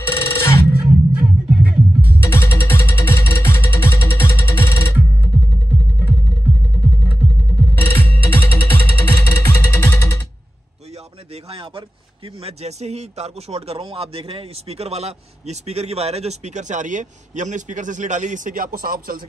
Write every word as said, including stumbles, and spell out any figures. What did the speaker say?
तो ये आपने देखा यहाँ पर कि मैं जैसे ही तार को शॉर्ट कर रहा हूँ, आप देख रहे हैं स्पीकर वाला, ये स्पीकर की वायर है जो स्पीकर से आ रही है। ये हमने स्पीकर से इसलिए डाली जिससे कि आपको साफ चल सके।